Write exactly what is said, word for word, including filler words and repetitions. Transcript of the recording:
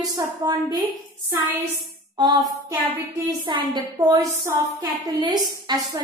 Upon the size of cavities and the pores of catalyst as well.